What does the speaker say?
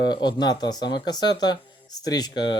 Одна та сама касета, стрічка.